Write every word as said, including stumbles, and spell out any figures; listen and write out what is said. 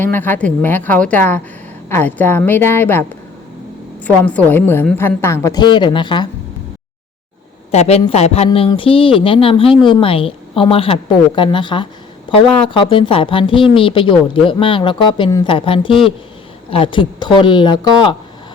นะคะ ถึงแม้เขาจะอาจจะไม่ได้แบบ ฟอร์มสวยเหมือนพันธุ์ต่างประเทศนะคะ แต่เป็นสายพันธุ์หนึ่งที่แนะนำให้มือใหม่เอามาหัดปลูกกันนะคะ เพราะว่าเขาเป็นสายพันธุ์ที่มีประโยชน์เยอะมาก แล้วก็เป็นสายพันธุ์ที่ ถึกทนแล้วก็